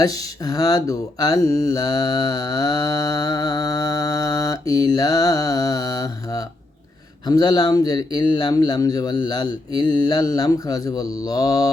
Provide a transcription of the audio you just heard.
আশহাদু আল্লা ইলাহা, হামজা লাম জের ইল্লাম, লাম জবর লাল, ইল্লাল লাম খারা জবর।